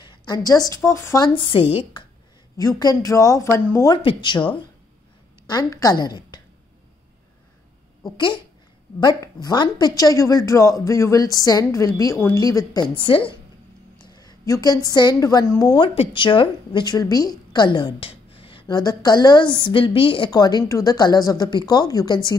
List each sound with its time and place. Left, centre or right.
0.0 s a woman's voice: centre
5.5 s a woman's voice: centre
9.0 s a woman's voice: centre